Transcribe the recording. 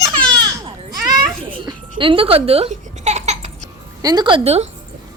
ఎందుకొద్దు? ఎందుకొద్దు?